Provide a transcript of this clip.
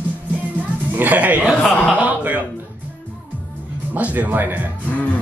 いやいや、かっこよ。マジでうまいね。うん。